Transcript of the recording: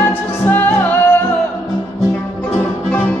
Çıxsam.